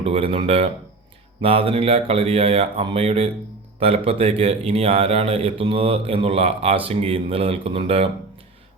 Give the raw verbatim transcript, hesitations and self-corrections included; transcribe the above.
വരുന്നുണ്ട്. നാഥനില്ലാ കളരിയായ അമ്മയുടെ തലപ്പത്തേക്ക് ഇനി ആരാണ് എത്തുന്നത് എന്നുള്ള ആശങ്കയും നിലനിൽക്കുന്നുണ്ട്.